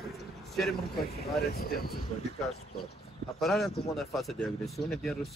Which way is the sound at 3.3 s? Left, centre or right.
Centre.